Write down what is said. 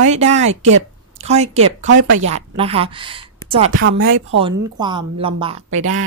ได้เก็บค่อยเก็บค่อยประหยัดนะคะ จะทำให้พ้นความลำบากไปได้